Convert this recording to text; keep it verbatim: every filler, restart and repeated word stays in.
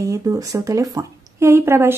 Aí do seu telefone. E aí, para baixar